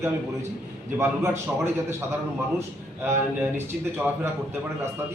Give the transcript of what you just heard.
আমি বলেছি যে বালুরঘাট শহরে যাতে সাধারণ মানুষ নিশ্চিন্তে চলাফেরা করতে পারে রাস্তা দিয়ে।